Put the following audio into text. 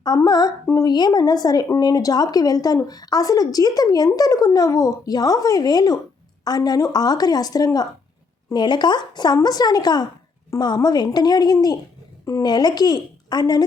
అమ్మ, నువ్వు ఏమన్నా సరే నేను జాబ్కి వెళ్తాను. అసలు జీతం ఎంత అనుకున్నావు? 50,000 అన్నాను ఆఖరి అస్త్రంగా. నెలకా సంవత్సరానికా? మా అమ్మ వెంటనే అడిగింది. నెలకి అన్నాను.